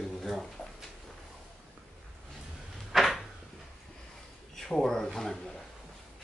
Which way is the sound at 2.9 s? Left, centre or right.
Centre.